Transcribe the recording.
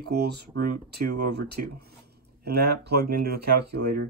Equals root 2 over 2. And that plugged into a calculator.